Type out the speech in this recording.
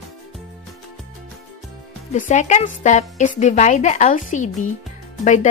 The second step is divide the LCD by the